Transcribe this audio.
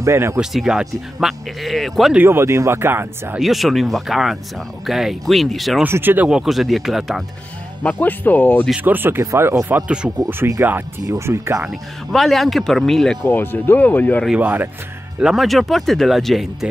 Bene a questi gatti, ma quando io vado in vacanza, io sono in vacanza, ok? Quindi se non succede qualcosa di eclatante. Ma questo discorso che ho fatto sui gatti o sui cani vale anche per mille cose. Dove voglio arrivare? La maggior parte della gente